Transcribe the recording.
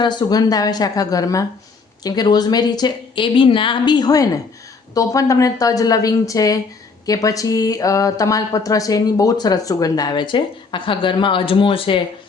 સુગંધ આવે છે આખા ઘરમાં. કેમ કે રોઝમેરી છે એ બી ના બી હોય ને તો પણ તમને તજ લવિંગ છે કે પછી તમાલપત્ર છે, એની બહુ જ સરસ સુગંધ આવે છે આખા ઘરમાં. અજમો છે.